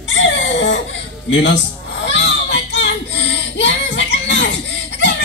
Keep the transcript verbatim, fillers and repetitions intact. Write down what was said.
ሌላስ? በቃ የምንፍቅናን።